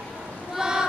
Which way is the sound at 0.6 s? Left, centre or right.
Centre.